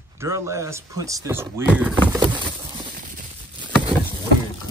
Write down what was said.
Duralast puts this weird